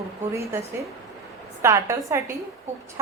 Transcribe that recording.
कुरकुरीत असे स्टार्टरसाठी खूप छान.